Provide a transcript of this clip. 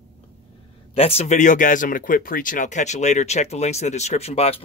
That's the video, guys. I'm going to quit preaching. I'll catch you later. Check the links in the description box.